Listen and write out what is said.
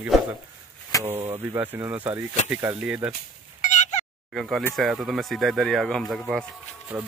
की फसल। तो अभी बस इन्होंने सारी इकट्ठी कर ली है। इधर कॉलेज से आया था तो मैं सीधा इधर ही आ गया हमजा के पास और।